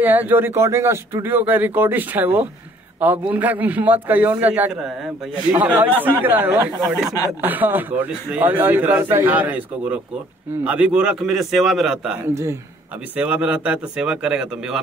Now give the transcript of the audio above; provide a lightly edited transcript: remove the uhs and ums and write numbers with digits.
है जो recording studio का रिकॉर्डिस्ट है वो, अब उनका मत कहिए, उनका क्या रहे हैं भैया, सीख रहा है वो। रिकॉर्डिस्ट नहीं है, सीख रहा है इसको गोरख को। अभी गोरख मेरे सेवा में रहता है जी, अभी सेवा में रहता है तो सेवा करेगा तो मेवा।